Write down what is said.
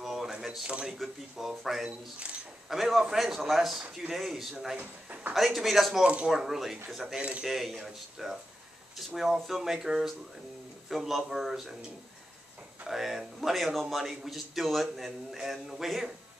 And I met so many good people, friends. I made a lot of friends the last few days, and I think to me that's more important, really, because at the end of the day, just we all filmmakers and film lovers, and money or no money, we just do it, and we're here.